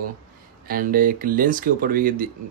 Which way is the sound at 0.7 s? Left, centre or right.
Right.